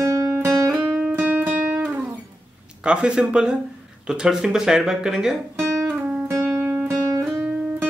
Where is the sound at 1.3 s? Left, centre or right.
Right.